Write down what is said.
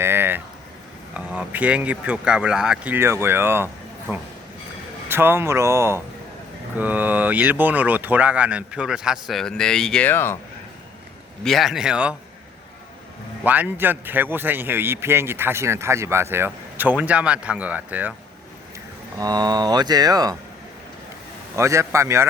비행기표 값을 아끼려고요. 처음으로 그 일본으로 돌아가는 표를 샀어요. 근데 이게요, 미안해요. 완전 개고생이에요. 이 비행기 다시는 타지 마세요. 저 혼자만 탄 것 같아요. 어제요. 어젯밤